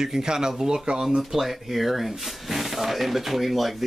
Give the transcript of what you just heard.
You can kind of look on the plant here and in between like